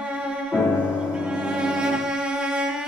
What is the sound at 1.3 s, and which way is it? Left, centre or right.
Music, centre.